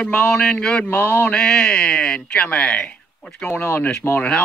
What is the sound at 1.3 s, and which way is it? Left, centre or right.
Speech, centre.